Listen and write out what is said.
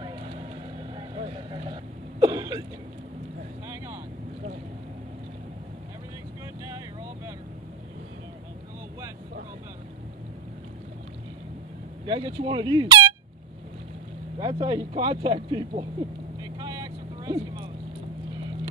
Hang on. Everything's good now. You're all better. You're a little wet, but you're all better. Gotta get you one of these. That's how you contact people. Hey, kayaks are for Eskimos.